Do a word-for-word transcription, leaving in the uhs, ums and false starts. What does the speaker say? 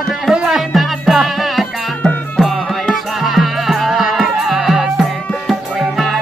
না টাকা পয়সা।